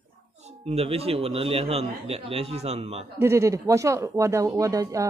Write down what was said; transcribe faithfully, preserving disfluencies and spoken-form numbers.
你的微信我能连上联联系上你吗？对对对对，我说我的我的呃。